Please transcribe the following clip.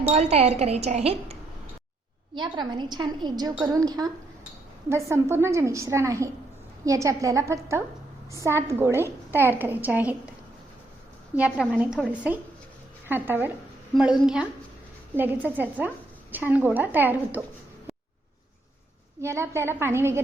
Ball तयार करायचे आहेत. याप्रमाणे छान एकजीव करून घ्या व संपूर्ण जे मिश्रण आहे याचे आपल्याला फक्त 7 गोळे तयार करायचे आहेत. याप्रमाणे थोडेसे हातावर मळून घ्या, लगेचच याचा छान गोळा तयार होतो. याला आपल्याला पाणी वगैरे.